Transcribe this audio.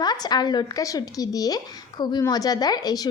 মাছ আর লটকা শুটকি দিয়ে খুবই মজাদার এই।